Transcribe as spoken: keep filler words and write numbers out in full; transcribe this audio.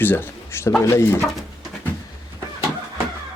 Güzel. İşte böyle iyi.